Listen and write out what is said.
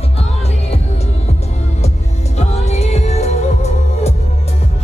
Only you, only you.